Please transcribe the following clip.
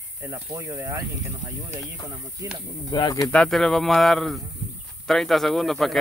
El apoyo de alguien que nos ayude allí con la mochila. Ya, quítate, le vamos a dar 30 segundos para que